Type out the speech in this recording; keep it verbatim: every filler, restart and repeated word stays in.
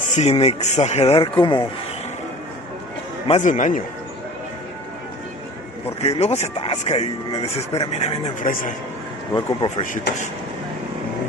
Sin exagerar, como más de un año. Porque luego se atasca y me desespera. Mira, venden fresas. Igual compro fresitas.